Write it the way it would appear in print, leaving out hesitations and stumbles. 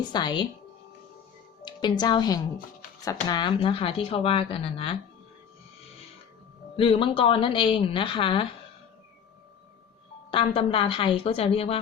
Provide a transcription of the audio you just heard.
สัย เป็นเจ้าแห่งสัตว์น้ำนะคะ ที่เขาว่ากันนะ หรือมังกรนั่นเองนะคะ ตามตำราไทยก็จะเรียกว่า